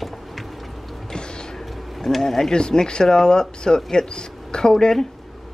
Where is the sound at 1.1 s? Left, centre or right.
Left.